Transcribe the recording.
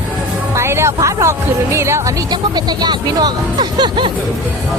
ไปแล้วพาทองขึ้นอันนี้แล้ว อันนี้จังว่าเป็นตาญาติพี่น้อง